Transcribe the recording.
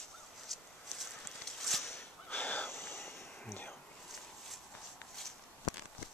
Yeah.